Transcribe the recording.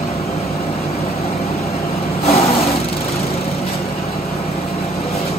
(no speech)